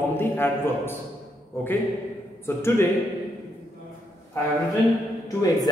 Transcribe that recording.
Form the adverbs. Okay, so today I have written two examples.